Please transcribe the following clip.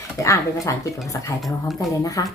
เดี๋ยวอ่านเป็นภาษาอังกฤษกับภาษาไทยไปพร้อมๆกันเลยนะคะ